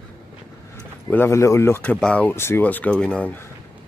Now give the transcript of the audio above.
We'll have a little look about, see what's going on.